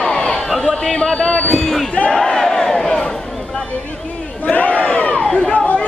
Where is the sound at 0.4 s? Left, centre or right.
Centre.